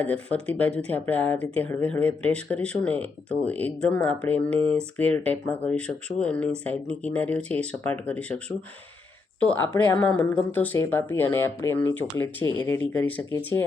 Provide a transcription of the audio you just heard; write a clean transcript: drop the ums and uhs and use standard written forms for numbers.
ફરતી બાજુથી આપણે આ રીતે હળવે હળવે પ્રેસ કરીશું ને તો એકદમ આપણે એમને સ્ક્વેર ટાઈપમાં કરી શકશું, એમની સાઈડની કિનારીઓ છે એ સપાટ કરી શકશું. તો આપણે આમાં મનગમતો શેપ આપી અને આપણે એમની ચોકલેટ છે એ રેડી કરી શકીએ છીએ.